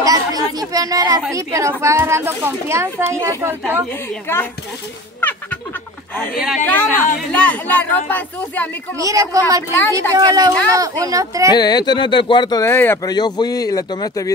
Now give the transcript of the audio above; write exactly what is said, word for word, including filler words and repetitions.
Al principio no era así, pero fue agarrando confianza y se soltó. La, la ropa sucia, a mí como Mire como al principio solo uno, unos tres. Mire, este no es del cuarto de ella, pero yo fui y le tomé este video.